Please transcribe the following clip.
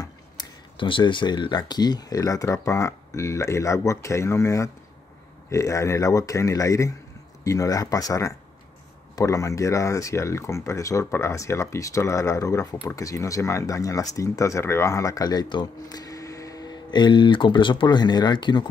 Entonces aquí él atrapa el agua que hay en la humedad, en el agua que hay en el aire, y no la deja pasar por la manguera hacia el compresor, hacia la pistola del aerógrafo, porque si no se dañan las tintas, se rebaja la calidad y todo. El compresor por lo general que uno